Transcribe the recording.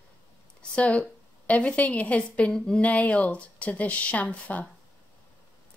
So everything has been nailed to this chamfer.